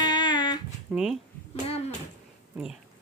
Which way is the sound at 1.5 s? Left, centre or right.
Left.